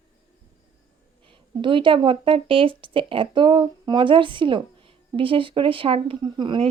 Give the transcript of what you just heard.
দুইটা ভর্তার টেস্ট যে এত মজার ছিল, বিশেষ করে শাক মানে।